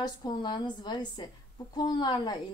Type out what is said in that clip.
Konularınız var ise bu konularla